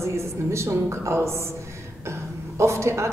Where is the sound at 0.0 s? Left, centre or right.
Right.